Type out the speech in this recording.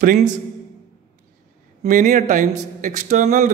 Springs. Many a times external.